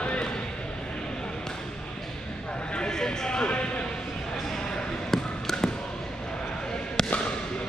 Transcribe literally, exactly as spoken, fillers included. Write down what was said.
Six two.